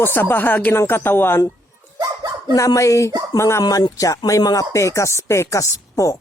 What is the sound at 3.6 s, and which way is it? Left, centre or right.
Speech, left.